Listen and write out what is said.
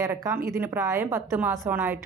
ഇറക്കാം. ഇതിന് പ്രായം 10 മാസമാണ്.